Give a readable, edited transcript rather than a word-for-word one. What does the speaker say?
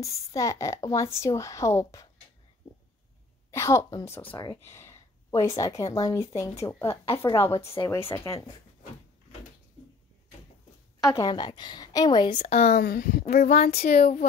That wants to help. I'm so sorry. Wait a second. Let me think. I forgot what to say. Wait a second. Okay, I'm back. Anyways, we want to.